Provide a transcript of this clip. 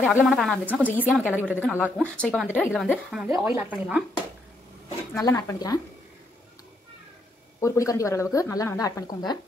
அகலமான பேனாக இருந்துச்சுன்னா கொஞ்சம் ஈஸியாக நம்ம கிளறி விடுறதுக்கு நல்லா இருக்கும். ஸோ இப்போ வந்துட்டு இதில் வந்து நம்ம வந்து ஆயில் ஆட் பண்ணிடலாம். நல்லா ஆட் பண்ணிக்கிறேன். ஒரு புளிக்கரண்டி வர அளவுக்கு நல்லா நான் வந்து ஆட் பண்ணிக்கோங்க.